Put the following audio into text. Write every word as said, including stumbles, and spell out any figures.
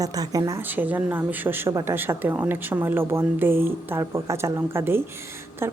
থাকে না, সেজন্য আমি শস্য বাটার সাথে অনেক সময় লবণ দেই, তারপর কাঁচা লঙ্কা দেই। তারপর।